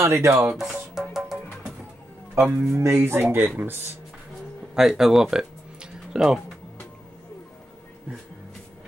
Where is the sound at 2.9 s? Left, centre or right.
Right.